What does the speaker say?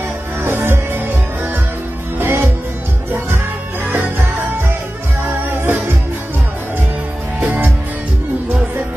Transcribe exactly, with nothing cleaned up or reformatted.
Não sei mais, quero te amar cada vez mais. Você.